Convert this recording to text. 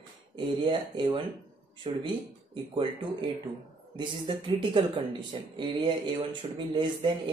Area A1 should be equal to A2. This is the critical condition. Area A1 should be less than.